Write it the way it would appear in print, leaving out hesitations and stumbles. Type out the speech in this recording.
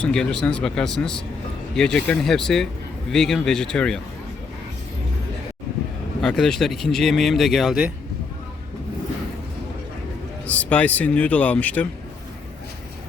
Gelirseniz bakarsınız. Yiyeceklerin hepsi vegan, vegetarian. Arkadaşlar, ikinci yemeğim de geldi. Spicy noodle almıştım.